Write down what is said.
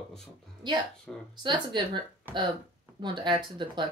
Or something. Yeah. So that's a good one to add to the collection.